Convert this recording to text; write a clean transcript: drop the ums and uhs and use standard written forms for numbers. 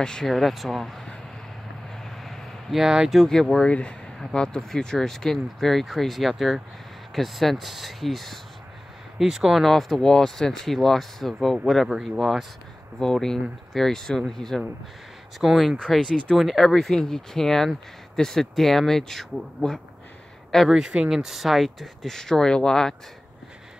Fresh air, that's all. Yeah, I do get worried about the future. It's getting very crazy out there, because since he's gone off the wall since he lost the vote, whatever he lost, voting very soon. He's going crazy. He's doing everything he can just to damage everything in sight, destroy a lot.